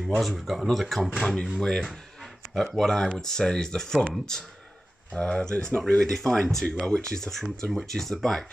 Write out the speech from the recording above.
Was we've got another companionway at what I would say is the front. That it's not really defined too well, which is the front and which is the back.